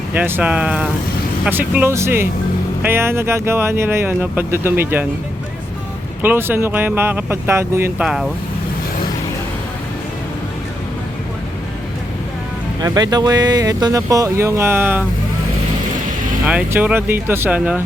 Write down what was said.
Yan sa, kasi close eh. Kaya nagagawa nila yung ano, pagdudumi dyan. Close ano, kaya makakapagtago yung tao. By the way, ito na po yung itsura dito sa ano.